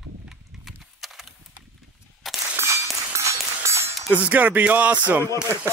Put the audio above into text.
This is going to be awesome.